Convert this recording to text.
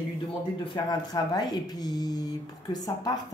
Lui demander de faire un travail et puis pour que ça parte.